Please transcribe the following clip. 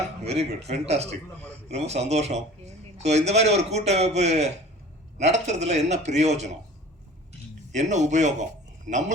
Very good, fantastic, ரொம்ப சந்தோஷம். So இந்த மாதிரி ஒரு கூட்டமைப்பு நடத்துறதுல என்ன பிரயோஜனம், என்ன உபயோகம்? நம்ம